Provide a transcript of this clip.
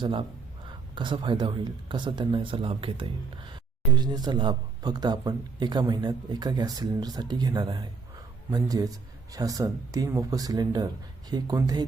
लाभ कसा फायदा होईल, कसा त्यांना याचा लाभ घेता येईल? योजनेचा लाभ फक्त आपण एका महिन्यात एका गॅस सिलेंडरसाठी घेणार आहे. म्हणजेच शासन तीन मोफत सिलेंडर हे कोणत्याही.